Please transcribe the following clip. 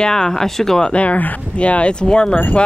Yeah, I should go out there. Yeah, it's warmer. Well,